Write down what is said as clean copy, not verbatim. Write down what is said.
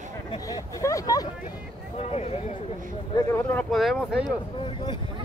Es que nosotros no podemos, ellos.